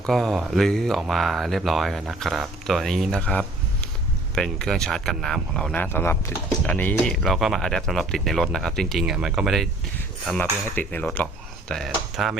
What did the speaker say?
ก็รื้อออกมาเรียบร้อยแล้วนะครับ ตัวนี้นะครับ เป็นเครื่องชาร์จกันน้ำของเรานะสำหรับติดอันนี้เราก็มา adapt สำหรับติดในรถนะครับ จริงๆอ่ะมันก็ไม่ได้ทำมาเพื่อให้ติดในรถหรอก แต่ถ้าไม่